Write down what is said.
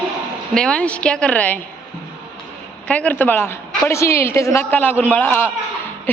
देवांश, क्या कर रहा है? काय करतो बाळा? पडशील, त्याचा धक्का लागून बाळा.